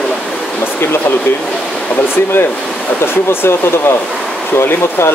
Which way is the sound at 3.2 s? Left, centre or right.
Left.